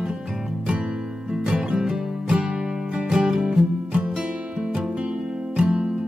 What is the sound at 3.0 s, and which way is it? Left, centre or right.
Music, centre.